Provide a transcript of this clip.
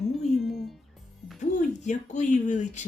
Формуємо будь-якої величини.